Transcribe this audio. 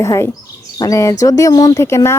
হয়, মানে যদিও মন থেকে না।